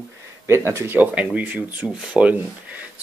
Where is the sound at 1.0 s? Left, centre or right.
Centre.